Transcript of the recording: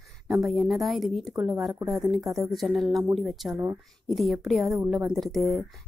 நம்ம என்னதான் இது வீட்டுக்குள்ளே வரக்கூடாதுன்னு கதவு ஜன்னல்லாம் மூடி வச்சாலும் இது எப்படியாவது உள்ளே வந்துடுது.